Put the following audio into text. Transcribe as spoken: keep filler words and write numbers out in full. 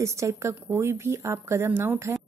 इस टाइप का कोई भी आप कदम ना उठाएं।